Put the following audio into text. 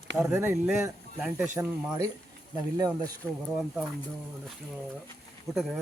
ತರದೇನೆ ಇಲ್ಲೇ ಪ್ಲಾಂಟೇಶನ್ ಮಾಡಿ ನಾವು ಇಲ್ಲೇ ಒಂದಷ್ಟು ಬರುವಂಥ ಒಂದಷ್ಟು ಊಟದ.